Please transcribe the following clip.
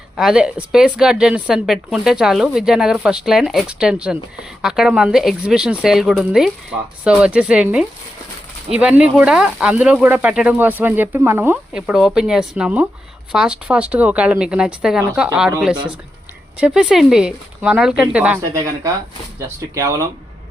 అదే space gardens అని పెట్టుకుంటే చాలు. విద్యానగర్ first line extension, అక్కడ మనది ఎగ్జిబిషన్ సేల్ కూడా ఉంది. సో వచ్చేసేయండి. ఇవన్నీ కూడా అందులో కూడా పెట్టడం కోసం అని చెప్పి మనము ఇప్పుడు ఓపెన్ చేస్తున్నాము. ఫాస్ట్ ఫాస్ట్గా ఒకవేళ మీకు నచ్చితే కనుక ఆర్డర్ ప్లేస్ చేసుకోండి. చెప్పేసేయండి మన వాళ్ళకంటే. కాస్ట్ అయితే కనుక జస్ట్ కేవలం